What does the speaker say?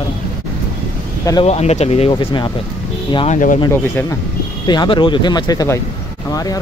पहले वो अंदर चली जाइए ऑफिस में, यहाँ पे, यहाँ गवर्नमेंट ऑफिस है ना, तो यहाँ पर रोज़ होती है मच्छर सफाई। हमारे यहाँ।